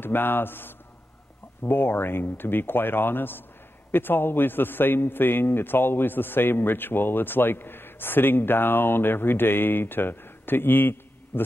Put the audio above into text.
Mass boring, to be quite honest. It's always the same thing. It's always the same ritual. It's like sitting down every day to eat the